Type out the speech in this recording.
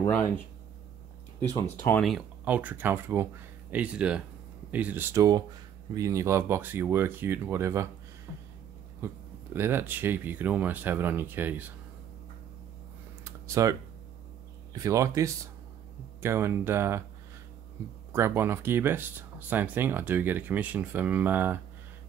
Range. This one's tiny, ultra comfortable, easy to store, be in your glove box of your work ute, whatever. Look, they're that cheap you could almost have it on your keys. So if you like this, go and grab one off GearBest. Same thing, I do get a commission from